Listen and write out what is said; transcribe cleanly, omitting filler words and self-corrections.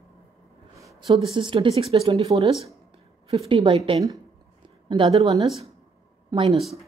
So this is 26 plus 24 is 50 by 10, and the other one is minus.